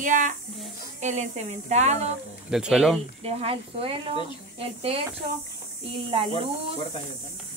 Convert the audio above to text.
El encementado del suelo, dejar el suelo, el techo y la luz.